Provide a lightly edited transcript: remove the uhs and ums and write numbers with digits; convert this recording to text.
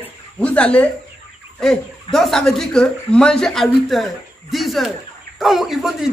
Vous allez... Donc ça veut dire que manger à 8 h, 10 h. Quand ils vont dire